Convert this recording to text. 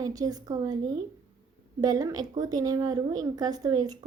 Add చేసుకోవాలి. బెల్లం ఎక్కువ తినేవారు ఇంకాస్త వేసుకో.